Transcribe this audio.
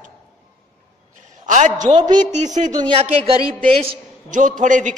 आज जो भी तीसरी दुनिया के गरीब देश जो थोड़े।